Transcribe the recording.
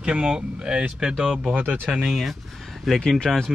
के इस पे तो बहुत अच्छा नहीं है, लेकिन।